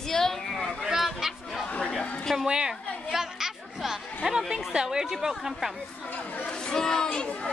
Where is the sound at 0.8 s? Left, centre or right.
Centre.